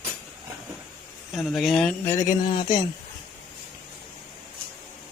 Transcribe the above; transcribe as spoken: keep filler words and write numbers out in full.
Yan, nalagay na, nalagay na natin.